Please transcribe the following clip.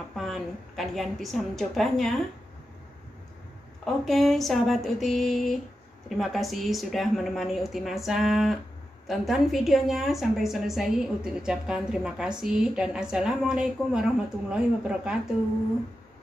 Kalian bisa mencobanya. Oke sahabat Uti, terima kasih sudah menemani Uti masak. Tonton videonya sampai selesai. Uti ucapkan terima kasih dan assalamualaikum warahmatullahi wabarakatuh.